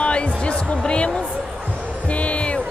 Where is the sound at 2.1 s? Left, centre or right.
Left.